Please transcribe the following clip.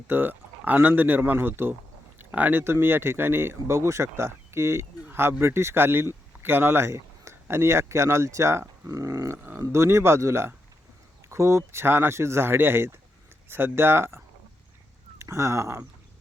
तर आनंद निर्माण होतो. आणि तुम्ही या ठिकाणी बघू शकता की हा ब्रिटिशकालीन कॅनॉल आहे आणि या कॅनॉलच्या दोन्ही बाजूला खूप छान अशी झाडे आहेत. सध्या.